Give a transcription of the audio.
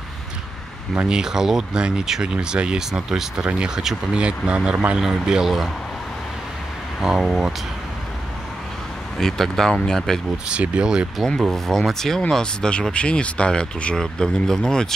На ней холодная, ничего нельзя есть на той стороне. Хочу поменять на нормальную белую. Вот. И тогда у меня опять будут все белые пломбы. В Алмате у нас даже вообще не ставят уже давным-давно.